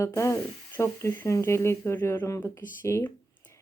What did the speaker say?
Da çok düşünceli görüyorum bu kişiyi.